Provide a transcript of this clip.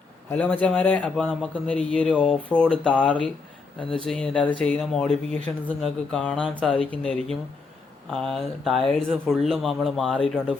Hello മച്ചാമാരെ, അപ്പോൾ നമുക്കിന്നൊരു ഈ ഒരു ഓഫ് റോഡ് താറിൽ എന്ന് വെച്ച് കഴിഞ്ഞാൽ ഇതിനകത്ത് ചെയ്യുന്ന മോഡിഫിക്കേഷൻസ് നിങ്ങൾക്ക് കാണാൻ സാധിക്കുന്നതായിരിക്കും. ടയേഴ്സ് ഫുള്ളും നമ്മൾ മാറിയിട്ടുണ്ട്.